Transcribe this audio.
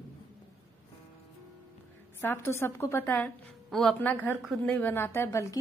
सांप तो सबको पता है, वो अपना घर खुद नहीं बनाता है बल्कि।